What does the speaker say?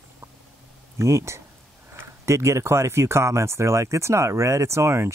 Neat. Did get quite a few comments. They're like, it's not red, it's orange.